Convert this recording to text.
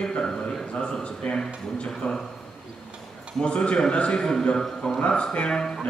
Tiếp cận với giáo dục STEM 4.0. Một số trường đã xây dựng được phòng lab STEM.